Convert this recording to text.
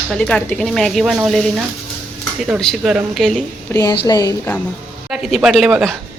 खाली कार्तिकीने मॅगी बनवलेली ना, ती थोडीशी गरम केली. प्रियांशला येईल कामं. किती पडले बघा.